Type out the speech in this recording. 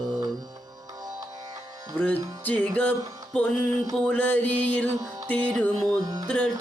വൃശ്ചിക പൊൻപുലരിയിൽ തിരുമുദ്ര.